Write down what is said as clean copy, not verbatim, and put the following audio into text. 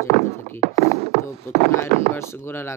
যেতে থাকি। তো প্রথমে আয়রন বার্সগুলো।